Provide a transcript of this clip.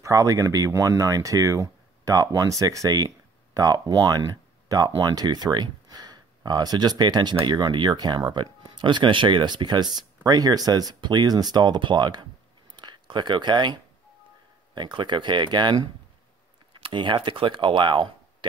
Probably going to be 192.168.1.123. So just pay attention that you're going to your camera, but I'm just going to show you this because right here it says, please install the plug. Click OK, then click OK again, and you have to click allow.